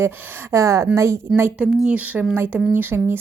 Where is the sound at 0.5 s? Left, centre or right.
Right.